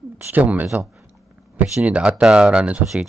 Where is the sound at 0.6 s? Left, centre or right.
Right.